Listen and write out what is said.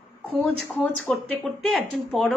খোঁজ খোঁজ করতে করতে একজন পরম।